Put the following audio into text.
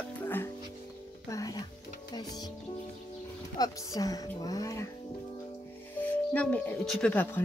Voilà, vas-y. Hop, ça, voilà. Non, mais tu peux pas prendre.